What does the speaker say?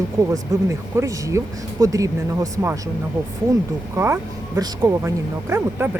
Білково-збивних коржів, подрібненого смаженого фундука, вершково-ванільного крему та.